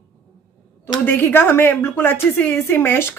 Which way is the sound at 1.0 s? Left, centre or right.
Left.